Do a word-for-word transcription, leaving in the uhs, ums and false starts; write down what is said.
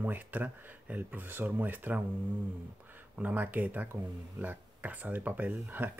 Muestra, el profesor muestra un, una maqueta con la casa de papel.